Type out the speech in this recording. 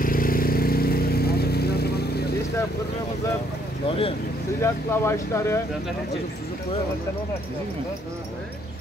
İşte fırınımızın sıcak lavaşları.